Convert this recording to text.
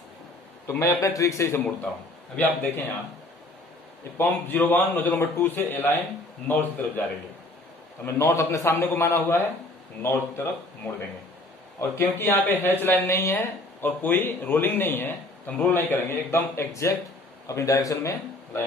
तो मैं अपने ट्रिक से इसे मोड़ता हूँ। अभी आप देखें यहाँ, ये pump 01 nozzle number 2 से ए लाइन नॉर्थ की तरफ जा रही है। तो हमने नॉर्थ अपने सामने को माना हुआ है, नॉर्थ की तरफ मोड़ देंगे। और क्योंकि यहाँ पे हैच लाइन नहीं है और कोई रोलिंग नहीं है तो हम रोल नहीं करेंगे, एकदम एग्जैक्ट अपनी डायरेक्शन में लाइन।